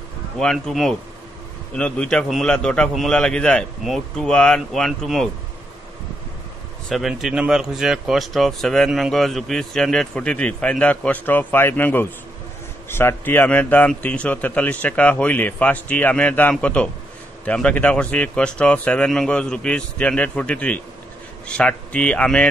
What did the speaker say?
One to more. ইনো দুইটা formula, দুটা formula লাগি যায়, more to one, one to more. 17 number কইছে, cost of seven mangoes ₹343, find the cost of five mangoes. সাতটি আমের দাম 343 টাকা হইলে পাঁচটি আমের দাম কত? তে আমরা কিতা করছি? Cost of seven mangoes ₹343, সাতটি আমের।